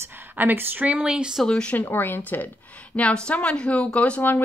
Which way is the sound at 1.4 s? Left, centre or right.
Centre.